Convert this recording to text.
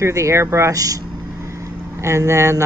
Through the airbrush, and then